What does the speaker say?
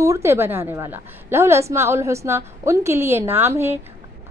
सूरतें बनाने वाला। लहुल अस्माउल हुस्ना, उनके लिए नाम है।